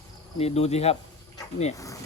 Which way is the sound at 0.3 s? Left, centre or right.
Centre.